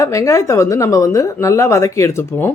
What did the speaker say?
வெங்காயத்தை வந்து நம்ம வந்து நல்லா வதக்கி எடுத்துப்போம்.